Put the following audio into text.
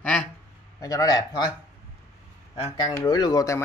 Ha, cho nó đẹp thôi. Căng rưới logo tay.